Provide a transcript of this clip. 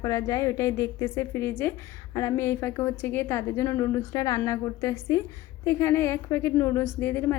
করা যায় ওইটাই দেখতেছে ফ্রিজে। আর আমি এই ফাঁকে হচ্ছে গিয়ে তাদের জন্য নুডলসটা রান্না করতেছি। তো এখানে এক প্যাকেট নুডলস দিয়ে দিলাম।